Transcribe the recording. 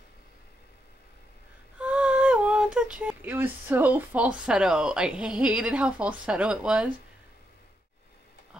I want to dream. It was so falsetto. I hated how falsetto it was.